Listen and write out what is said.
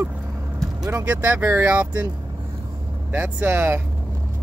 We don't get that very often. That's